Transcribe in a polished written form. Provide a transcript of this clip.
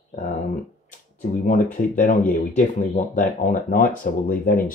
Do we want to keep that on? Yeah, we definitely want that on at night, so we'll leave that in.